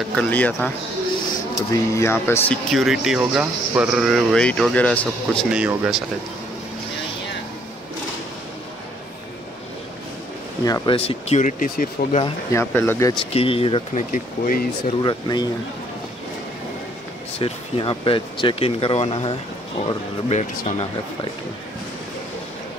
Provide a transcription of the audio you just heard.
कर लिया था। अभी यहाँ पे सिक्योरिटी होगा पर वेट वगैरह सब कुछ नहीं होगा शायद। यहाँ पे सिक्योरिटी सिर्फ होगा, यहाँ पे लगेज की रखने की कोई ज़रूरत नहीं है। सिर्फ यहाँ पे चेक इन करवाना है और बैठ जाना है फ्लाइट में।